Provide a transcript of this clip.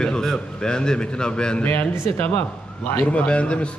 Olsun. Beğendi Metin abi, beğendi. Beğendiyse tamam. Vay vay Gurme beğendi mi?